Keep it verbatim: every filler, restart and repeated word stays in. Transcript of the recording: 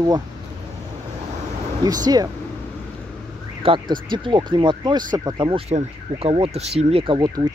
И все как-то тепло к нему относятся, потому что он у кого-то в семье кого-то учил.